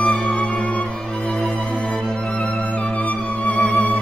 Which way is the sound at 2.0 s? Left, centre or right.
Centre.